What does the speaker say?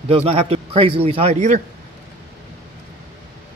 It does not have to be crazily tight either.